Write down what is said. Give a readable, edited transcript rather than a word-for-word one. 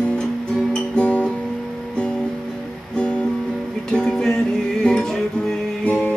You took advantage of me.